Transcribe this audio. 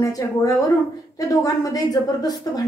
गोळ्यावरून त्या दोघांमध्ये जबरदस्त भांडण.